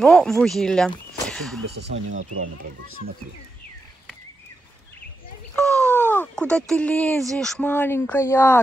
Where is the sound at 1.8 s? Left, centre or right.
Right.